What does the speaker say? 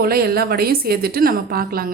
போல் எல்லா வடையும் சேர்த்துட்டு நம்ம பார்க்கலாங்க.